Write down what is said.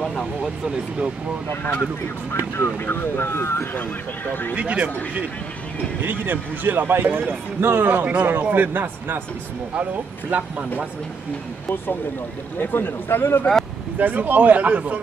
Na hot sun, see the come that man, they no fit dribble here. You give them bouger. You give them bouger là-bas. No, no, no, no, no, no. Play Nas, Nas is small. Hello? Black man, once when he pay you. No. Oh, yeah.